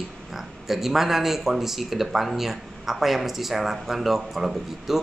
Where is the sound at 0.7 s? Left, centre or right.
Centre.